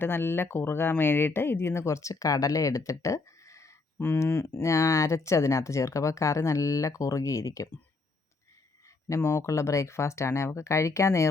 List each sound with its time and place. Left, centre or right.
0.0 s speech: left
3.9 s speech: left
9.0 s speech: left
9.5 s speech: left